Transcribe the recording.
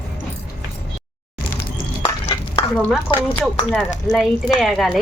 ఇదిగోమ్మా కొంచెం ఇలాగ లైట్గా వేగాలి.